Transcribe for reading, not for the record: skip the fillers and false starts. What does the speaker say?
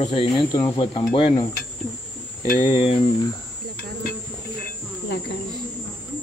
Procedimiento no fue tan bueno. La carne.